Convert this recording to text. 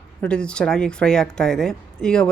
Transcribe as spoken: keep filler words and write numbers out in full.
ನೋಡಿ, ಇದು ಚೆನ್ನಾಗಿ ಫ್ರೈ ಆಗ್ತಾ ಇದೆ ಈಗ.